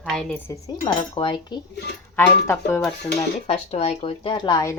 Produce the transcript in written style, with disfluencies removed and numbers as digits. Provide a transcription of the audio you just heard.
Oil వేసేసి మరొక వాయికి oil తక్కువ పడుతుందండి. ఫస్ట్ వాయికి అయితే అట్లా ఆయిల్.